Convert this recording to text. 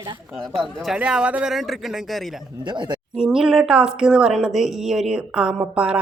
ചളി ആവാതെ വരാൻ ട്രിക്ക് ഉണ്ട്, എനിക്കറിയില്ല. ഇനിയുള്ള ടാസ്ക് എന്ന് പറയുന്നത് ഈ ഒരു ആമപ്പാറ.